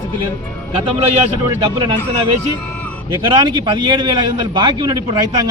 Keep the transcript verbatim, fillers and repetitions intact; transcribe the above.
లేదు. గతంలో ఇవ్వాల్సినటువంటి డబ్బులను అంచనా వేసి ఎకరానికి పదిహేడు వేల ఐదు వందలు బాకీ ఉన్నాడు ఇప్పుడు రైతాంగం.